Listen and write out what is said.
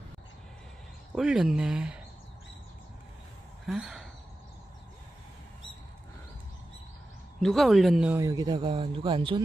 올렸네. 어? 누가 올렸노? 여기다가 누가 안 줬?